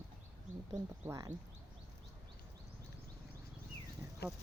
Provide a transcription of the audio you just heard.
ต้นผักหวาน ขอบ